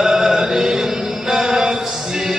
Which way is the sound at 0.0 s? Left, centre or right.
Centre.